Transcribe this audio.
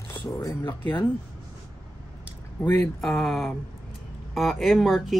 So M-lock yan. With M marking.